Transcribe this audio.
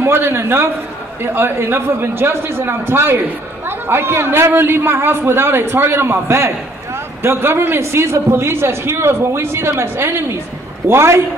More than enough, enough of injustice, and I'm tired. I can never leave my house without a target on my back. The government sees the police as heroes when we see them as enemies. Why?